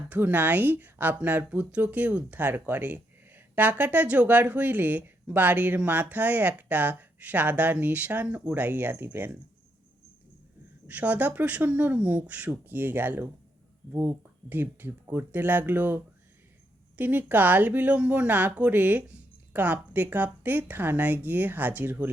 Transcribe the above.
নাই আপনার পুত্রকে উদ্ধার করে। টাকাটা জোগাড় হইলে বাড়ির মাথায় একটা সাদা নিশান উড়াইয়া দিবেন। সদাপ্রসন্নর মুখ শুকিয়ে গেল, বুক ঢিপ ঢিপ করতে লাগলো। তিনি কাল বিলম্ব না করে কাঁপতে কাঁপতে থানায় গিয়ে হাজির হলেন।